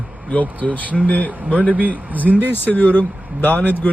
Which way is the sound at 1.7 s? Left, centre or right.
Right.